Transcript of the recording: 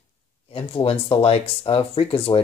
influenced the likes of Freakazoid.